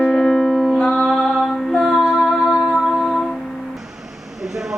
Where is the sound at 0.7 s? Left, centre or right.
Left.